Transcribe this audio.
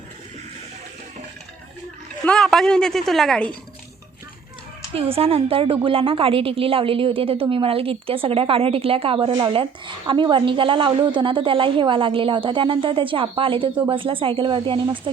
मग आपा घेऊन देते तुला गाडी. दिवसानंतर डुगुला ना काडी टिकली लावलेली होती. तर तुम्ही म्हणाल की इतक्या सगळ्या काड्या टिकल्या का बरं लावल्यात? आम्ही वर्णिकाला लावलो होतो ना, तर त्यालाही हेवा लागलेला होता. त्यानंतर त्याचे आप्पा आले, तर तो बसला सायकलवरती आणि मस्त.